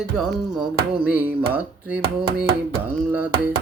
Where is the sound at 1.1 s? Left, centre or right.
Centre.